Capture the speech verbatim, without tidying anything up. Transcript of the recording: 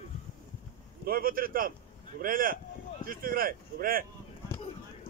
Стой вътре там. Добре, Иля. Чисто играй. Добре.